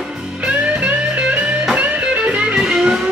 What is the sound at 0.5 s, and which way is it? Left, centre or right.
Music, right.